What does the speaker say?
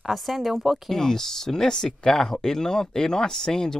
Acender um pouquinho, ó. Isso. Nesse carro, ele não acende.